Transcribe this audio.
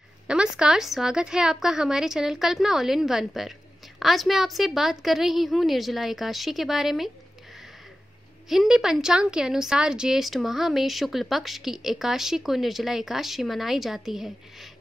नमस्कार, स्वागत है आपका हमारे channel Kalpana all in one पर। आज मैं आपसे बात कर रही हूँ निर्जला एकादशी के बारे में। हिंदी पंचांग के अनुसार ज्येष्ठ माह में शुक्ल पक्ष की एकादशी को निर्जला एकादशी मनाई जाती है।